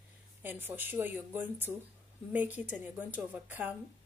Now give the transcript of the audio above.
And for sure you're going to make it and you're going to overcome.